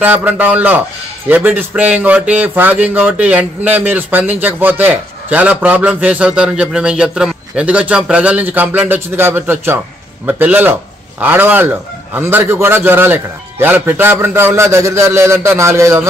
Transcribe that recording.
పిఠాపురం టౌన్లో ఎబిడ్ స్ప్రేయింగ్ ఒకటి, ఫాగింగ్ ఒకటి వెంటనే మీరు స్పందించకపోతే చాలా ప్రాబ్లం ఫేస్ అవుతారని చెప్పి మేము చెప్తున్నాం. ఎందుకు వచ్చాం? ప్రజల నుంచి కంప్లైంట్ వచ్చింది కాబట్టి వచ్చాం. మా పిల్లలు, ఆడవాళ్ళు అందరికీ కూడా జ్వరాలు ఇక్కడ. ఇలా పిఠాపురం టౌన్లో దగ్గర దగ్గర లేదంటే 400-500.